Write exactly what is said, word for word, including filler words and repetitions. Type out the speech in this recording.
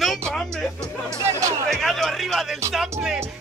¡No mames! ¡Pegado arriba del sample!